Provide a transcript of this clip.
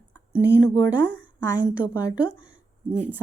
నేను కూడా ఆయనతో పాటు.